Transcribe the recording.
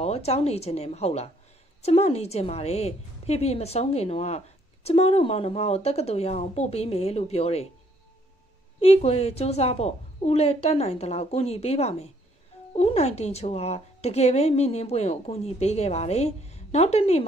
ကျောင်းနေချင်တယ်မဟုတ်လား။ကျမနေချင်ပါတယ်။ဖေဖေမဆုံးခင်တော့ကျမတို့မောင်နှမကိုတက္ကသိုလ်ရောက်အောင်ပို့ပေးမယ်လို့ပြောတယ်။ဤကွယ်စူးစားပေါ့၊ဦးလဲတတ်နိုင်သလောက်ကူညီပေးပါမယ်။ဦးနိုင်တင်ချိုဟာတကယ်ပဲမိနှင်းပွင့်ကိုအကူညီပေးခဲ့ပါတယ်။နောက်တနေ့